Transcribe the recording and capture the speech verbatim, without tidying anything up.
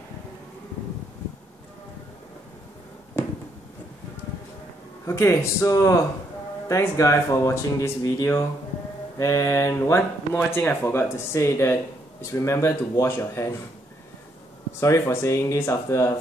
Okay, so thanks guys for watching this video. And one more thing I forgot to say that is remember to wash your hand. Sorry for saying this after.